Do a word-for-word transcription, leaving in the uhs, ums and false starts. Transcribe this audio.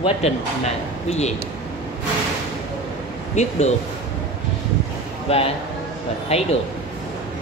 Quá trình mà quý vị biết được và và thấy được.